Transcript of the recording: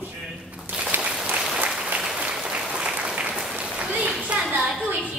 轮椅上的各位评。